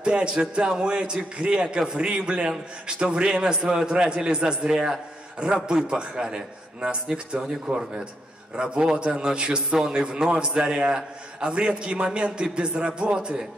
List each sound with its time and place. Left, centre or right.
0.0 s a man's voice: right